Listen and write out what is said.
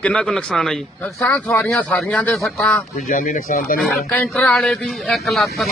کنا کو نقصان ہے جی؟ نقصان سواریاں ساریاں دے سٹاں۔ کوئی جانی نقصان تاں نہیں ہویا؟ کینٹر والے دی اک لت۔